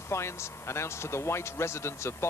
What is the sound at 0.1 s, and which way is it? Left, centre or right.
A man's voice, left.